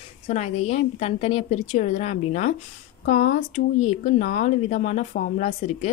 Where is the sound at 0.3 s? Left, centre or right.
Left.